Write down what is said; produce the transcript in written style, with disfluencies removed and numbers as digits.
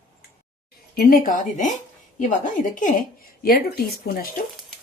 ಎಣ್ಣೆ ಕಾದಿದೆ. ಇವಾಗ ಇದಕ್ಕೆ 2 ಟೀ ಸ್ಪೂನಷ್ಟು.